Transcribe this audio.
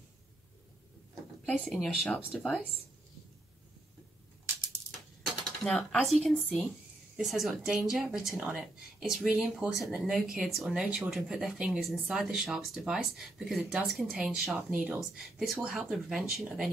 Place it in your sharps device. Now, as you can see, this has got danger written on it. It's really important that no kids or no children put their fingers inside the sharps device because it does contain sharp needles. This will help the prevention of any